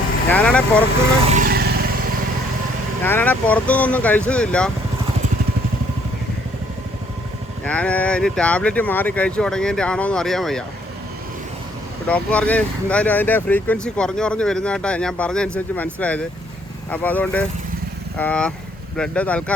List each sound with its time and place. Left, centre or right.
0.3 s speech: centre
1.2 s vehicle: right
3.0 s speech: centre
7.6 s speech: centre
12.0 s speech: centre